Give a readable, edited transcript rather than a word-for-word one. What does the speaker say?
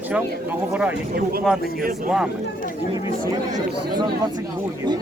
Договора, які укладені з вами, за 22 рік.